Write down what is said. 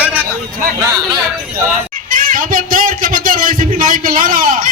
ఖబర్దార్ ఖబర్దార్ వైసీపీ నాయకులారా.